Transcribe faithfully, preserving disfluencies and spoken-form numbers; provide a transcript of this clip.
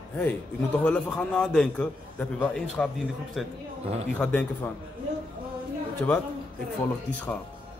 Hé, ik moet toch wel even gaan nadenken. Dan heb je wel één schaap die in de groep zit. Die gaat denken van, weet je wat, ik volg die schaap.